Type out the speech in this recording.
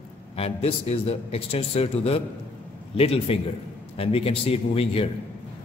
And this is the extensor to the little finger, and we can see it moving here.